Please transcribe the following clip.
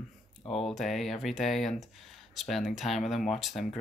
All day, every day, and spending time with them, watch them grow.